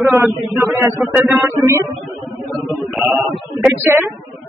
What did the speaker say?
Dobrinea, sunteți nemulțumit? Da. De ce?